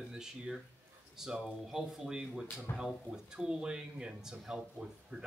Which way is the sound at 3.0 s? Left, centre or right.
Centre.